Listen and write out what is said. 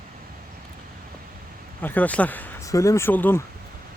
Arkadaşlar, söylemiş olduğum